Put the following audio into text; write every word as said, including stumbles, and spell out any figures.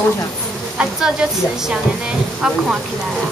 啊，做足慈祥的呢，我看起来啊。